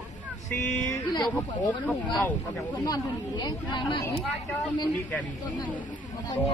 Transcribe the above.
4 เกี่ยวกับ 6 กับ 9 กับหยัง เพิ่นนอนอยู่นี่เด้ มา มา มีแค่นี้